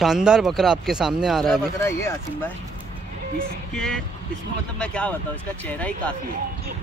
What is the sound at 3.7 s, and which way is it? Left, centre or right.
Speech, centre.